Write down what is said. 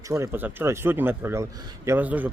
Вчора, і позавчора, і сьогодні ми відправляли. Я вас дуже.